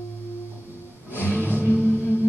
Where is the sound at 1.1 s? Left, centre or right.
Left.